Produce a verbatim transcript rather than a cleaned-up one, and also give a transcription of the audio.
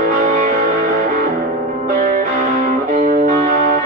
(no speech)